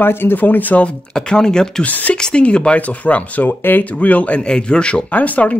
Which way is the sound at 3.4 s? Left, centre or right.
Left.